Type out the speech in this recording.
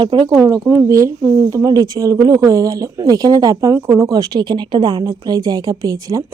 তারপরে কোনো রকমের বিয়ের তোমার রিচুয়ালগুলো হয়ে গেল এখানে। তারপর আমি কোনো কষ্টে এখানে একটা দাঁড়ানোর প্রায় জায়গা পেয়েছিলাম।